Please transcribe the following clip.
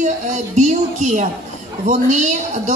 Білки, вони.